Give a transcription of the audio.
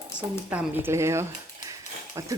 ส้มตำอีกแล้ว วัตถุ